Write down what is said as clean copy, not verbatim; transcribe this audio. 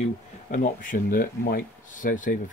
You an option that might save a